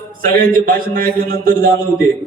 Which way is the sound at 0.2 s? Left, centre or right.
Right.